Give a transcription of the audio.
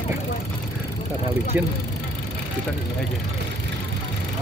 Karena licin, kita ini aja.